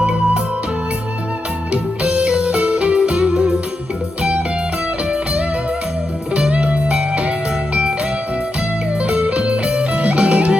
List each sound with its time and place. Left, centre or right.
0.0 s music: right
1.7 s music: right
9.0 s music: right